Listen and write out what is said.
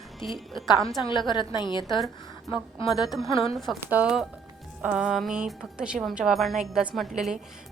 ती काम चांगलं करत नाही आहे. तर मग मदत म्हणून फक्त मी फक्त शिवमच्या बाबांना एकदाच म्हटलेले.